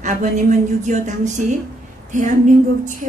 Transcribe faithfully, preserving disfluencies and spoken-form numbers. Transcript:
아버님은 육이오 당시 대한민국 최